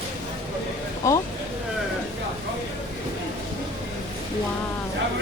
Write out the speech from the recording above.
Oh? Wow.